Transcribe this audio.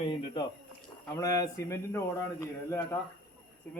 കേട്ടോ. നമ്മളെ സിമെന്റിന്റെ ഓടാണ് ചെയ്യുന്നത് അല്ലേ ചേട്ടാ?